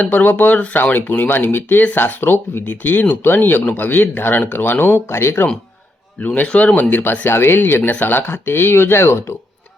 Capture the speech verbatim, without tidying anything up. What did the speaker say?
પર્વ પર શ્રાવણી પૂર્ણિમા નિમિત્તે શાસ્ત્રોક્ત વિધિથી નૂતન યજ્ઞોપવીત ધારણ કરવાનો કાર્યક્રમ લુણેશ્વર મંદિર પાસે આવેલ યજ્ઞશાળા ખાતે યોજાયો હતો.